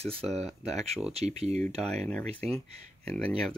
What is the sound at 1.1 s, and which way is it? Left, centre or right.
Speech, right.